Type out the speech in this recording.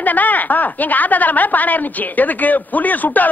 எங்க ஆத்தா தலைமையில பானை இருந்துச்சு. எதுக்கு புளிய சுட்டா?